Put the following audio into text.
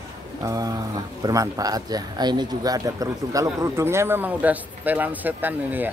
Bermanfaat ya. Nah, ini juga ada kerudung. Kalau kerudungnya memang udah setelan setan ini ya.